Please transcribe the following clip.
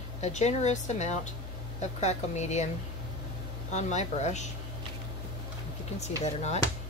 A generous amount of crackle medium on my brush, if you can see that or not.